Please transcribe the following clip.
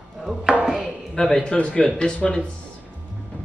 Okay. Bebe, it looks good. This one is.